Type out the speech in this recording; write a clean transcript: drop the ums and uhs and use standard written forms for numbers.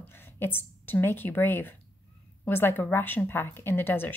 It's to make you brave. It was like a ration pack in the desert.